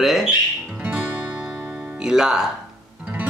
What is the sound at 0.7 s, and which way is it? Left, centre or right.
Music, centre.